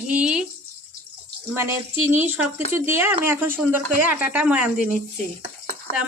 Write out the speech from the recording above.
ঘি মানে চিনি সব কিছু দিয়ে আমি এখন সুন্দর করে আটাটা ময়াম দিয়ে নিচ্ছি। তা।